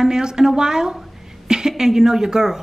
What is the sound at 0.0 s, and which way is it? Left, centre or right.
Speech, centre.